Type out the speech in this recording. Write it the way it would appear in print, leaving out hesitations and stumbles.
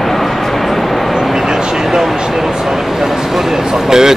Midyat şeyini de almışlar, o sarı bir tanesi var ya. Sakal. Evet.